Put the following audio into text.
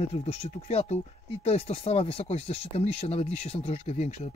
Do szczytu kwiatu i to jest tożsama wysokość ze szczytem liścia, nawet liście są troszeczkę większe.